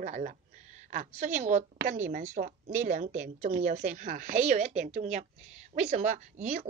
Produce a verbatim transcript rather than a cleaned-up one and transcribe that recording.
來了。啊，所以我跟你們說呢兩點重要性哈，還有一點重要，為什麼？如果